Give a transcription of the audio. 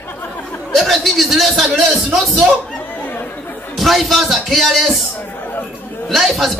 Everything is less and less, not so? Drivers are careless. Life has